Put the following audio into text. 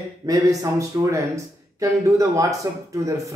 Maybe some students can do the WhatsApp to their